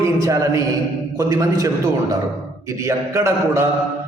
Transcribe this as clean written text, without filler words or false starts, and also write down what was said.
ఉపయోగించాలని కొద్దిమంది చెబుతూ ఉంటారు. ఇది ఎక్కడ కూడా